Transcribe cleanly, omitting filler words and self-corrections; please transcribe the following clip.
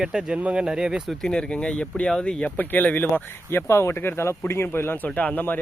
கெட்ட ஜென்மங்க நிறையவே சுற்றின்னு இருக்குங்க. எப்படியாவது எப்போ கீழே விழுவான், எப்போ அவங்ககிட்ட இருக்கிறதால பிடிங்கன்னு போயிடலாம்னு சொல்லிட்டு அந்த மாதிரி.